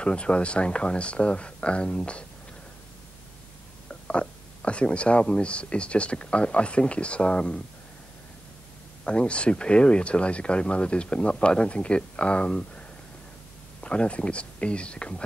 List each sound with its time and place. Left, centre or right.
0.0 s speech: left
4.1 s speech: left
9.0 s speech: left
13.8 s speech: left